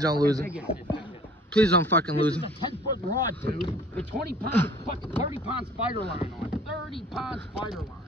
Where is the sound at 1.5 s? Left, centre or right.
Centre.